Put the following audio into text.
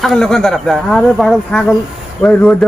ছাগল লোকান আপনার? আরে পাগল ছাগল ওই রোদ।